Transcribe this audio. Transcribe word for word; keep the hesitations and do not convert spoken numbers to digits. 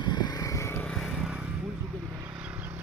फूल सूखे दिखाएं।